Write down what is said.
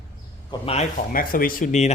กดไม้ของ Max Switch ชุดนี้นะ